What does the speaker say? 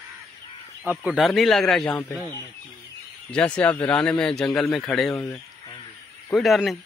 आपको डर नहीं लग रहा है यहाँ पे? नहीं। जैसे आप वीराने में जंगल में खड़े हुए हैं, कोई डर नहीं?